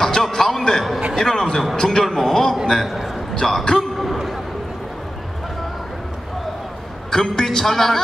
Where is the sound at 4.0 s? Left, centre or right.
Centre.